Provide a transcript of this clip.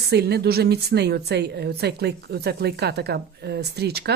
Сильний, дуже міцний оця клейка така стрічка.